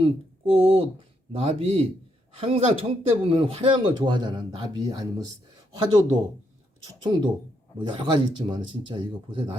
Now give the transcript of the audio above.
꽃, 나비. 항상 청대 보면 화려한 걸 좋아하잖아. 나비 아니면 화조도, 추충도 뭐 여러 가지 있지만 진짜 이거 보세요.